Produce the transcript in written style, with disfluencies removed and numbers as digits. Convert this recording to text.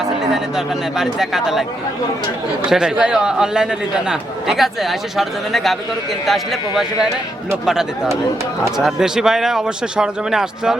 আসলে জানি দরকার নাই, বাড়িতে কাদা লাগবে। সেটাই। ভাই অনলাইনে নিবে না, ঠিক আছে? এসে সরজমিনে গাভী গরু কিনতে আসলে প্রবাসী বাইরে লোক পাঠা দিতে হবে। আচ্ছা, আর দেশি ভাইরা অবশ্যই সরজমিনে আসতে হবে।